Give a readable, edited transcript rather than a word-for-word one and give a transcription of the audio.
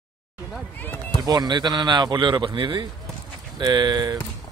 Λοιπόν, ήταν ένα πολύ ωραίο παιχνίδι.